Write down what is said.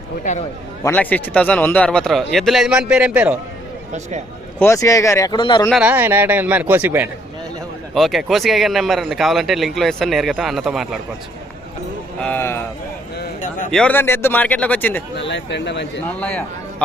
1,60,000, 160. ఎద్దుల యజమాని పేరు ఏం పేరు? కోసిగయ్య గారు. ఎక్కడున్నారు? ఉన్నారా ఆయన? యజమాని కోసిగిపోయాడు. ఓకే, కోసిగయ్య గారి నెంబర్ కావాలంటే లింక్లో ఇస్తాను, నేరుగా అన్నతో మాట్లాడుకోవచ్చు. ఎవరిదండి ఎద్దు మార్కెట్లోకి వచ్చింది?